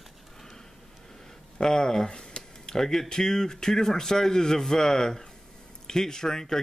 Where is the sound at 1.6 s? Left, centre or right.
Centre.